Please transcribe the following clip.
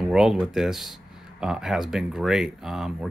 World with this has been great. We're